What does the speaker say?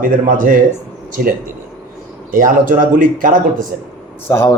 সাহাবীদের মাঝে ছিলেন তিনি। এই আলোচনাগুলি কারা করতেছেন? সাহাবা।